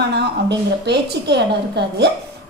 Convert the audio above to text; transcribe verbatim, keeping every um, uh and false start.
அப்படிங்கிற பேச்சுக்கே இடம் இருக்காது.